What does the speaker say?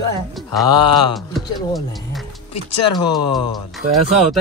हाँ picture hall है, picture hall. तो ऐसा होता।